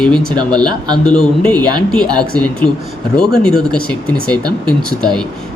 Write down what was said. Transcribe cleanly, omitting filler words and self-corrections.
సేవించడం వల్ల అందులో ఉండే యాంటీ ఆక్సిడెంట్లు రోగనిరోధక శక్తిని సైతం పెంచుతాయి.